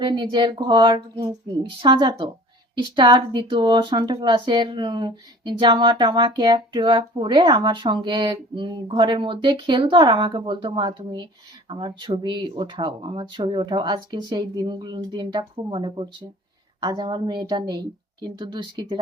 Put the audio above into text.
নিজের ঘর সাজাতো, স্টার দিত, সান্টা ক্লাসের জামা টামা ক্যাপ ট্যাপ পরে আমার সঙ্গে ঘরের মধ্যে খেলতো আর আমাকে বলতো, মা তুমি আমার ছবি ওঠাও, আমার ছবি ওঠাও। আজকে সেই দিনটা খুব মনে পড়ছে। আজ আমার মেয়েটা নেই, কিন্তু দুষ্কৃতীরা।